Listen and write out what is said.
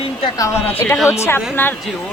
তিনটা কালার আছে। এটা হচ্ছে আপনার।